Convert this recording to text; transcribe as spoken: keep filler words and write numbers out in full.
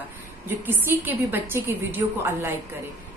जो किसी के भी बच्चे की वीडियो को अनलाइक करे।